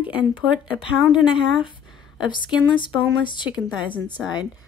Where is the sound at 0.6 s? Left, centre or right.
Left.